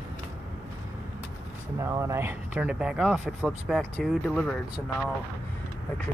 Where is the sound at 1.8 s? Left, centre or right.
Centre.